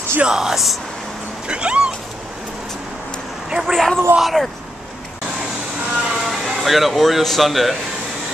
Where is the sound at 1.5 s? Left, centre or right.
Centre.